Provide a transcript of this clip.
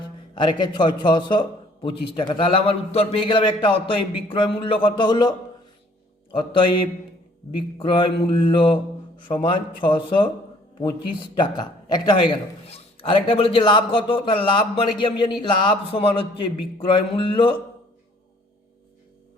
আর একে 6, 625 টাকা। তাহলে আমার উত্তর পেয়ে গেলাম একটা। অতএব বিক্রয় মূল্য কত হলো? অতএব বিক্রয় মূল্য সমান 625 টাকা। একটা হয়ে গেল। আরেকটা বলে যে লাভ কত? তাহলে লাভ মানে কি আমি জানি, লাভ সমান হচ্ছে বিক্রয় মূল্য।